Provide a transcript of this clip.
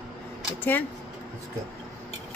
At 10? Let's go.